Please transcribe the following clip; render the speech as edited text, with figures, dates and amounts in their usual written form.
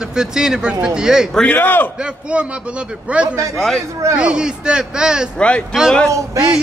15 and verse 58. Bring it out. Therefore, my beloved brethren, right, be ye steadfast. Right. Do what? Be